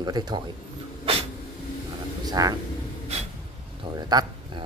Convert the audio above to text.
Có thể thổi, thổi sáng, thổi là tắt.